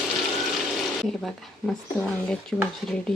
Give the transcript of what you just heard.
हे बघा, मस्त वांग्याची भाजी रेडी.